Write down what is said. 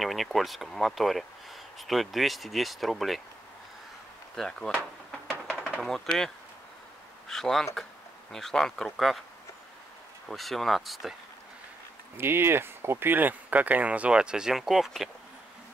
В Никольском моторе. Стоит 210 рублей. Так, вот. Хомуты, шланг, не шланг, рукав 18. И купили, как они называются, зенковки.